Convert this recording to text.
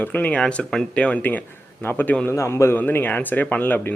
நீங்கள் ஆன்சர் பண்ணிட்டே வந்துட்டீங்க. 41லேருந்து 50 வந்து நீங்கள் ஆன்சரே பண்ணல அப்படின்னா.